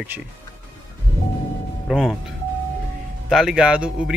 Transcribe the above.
Pronto. Tá ligado o